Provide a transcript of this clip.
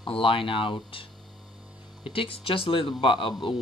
Line out. It takes just a little